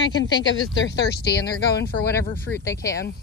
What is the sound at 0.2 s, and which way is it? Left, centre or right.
Speech, left.